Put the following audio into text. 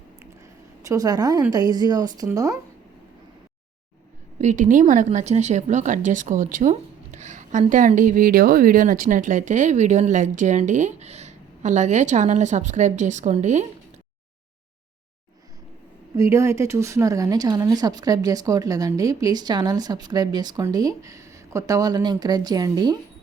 చూసారా ఎంత ఈజీగా వస్తుందో. వీటిని మనకు నచ్చిన షేప్లో కట్ చేసుకోవచ్చు. అంతే అండి వీడియో. వీడియో నచ్చినట్లయితే వీడియోని లైక్ చేయండి, అలాగే ఛానల్ని సబ్స్క్రైబ్ చేసుకోండి. వీడియో అయితే చూస్తున్నారు కానీ ఛానల్ని సబ్స్క్రైబ్ చేసుకోవట్లేదండి. ప్లీజ్ ఛానల్ని సబ్స్క్రైబ్ చేసుకోండి, కొత్త వాళ్ళని ఎంకరేజ్ చేయండి.